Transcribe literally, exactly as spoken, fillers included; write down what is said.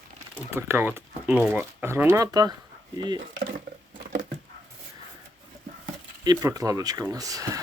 Така от нова граната і, і прокладочка у нас.